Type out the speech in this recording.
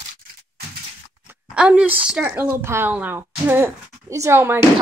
I'm just starting a little pile now. These are all my